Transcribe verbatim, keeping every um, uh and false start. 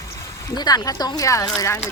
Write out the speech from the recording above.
Đi tàn khát tông kia rồi đang.